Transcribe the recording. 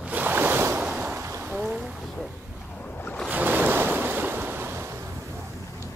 Oh shit.